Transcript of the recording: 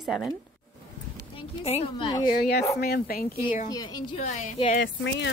Thank you so much. Thank you. Yes, ma'am. Thank you. Thank you. Enjoy. Yes, ma'am.